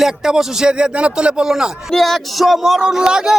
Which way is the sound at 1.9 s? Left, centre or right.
Centre.